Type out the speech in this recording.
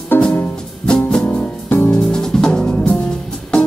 (no speech)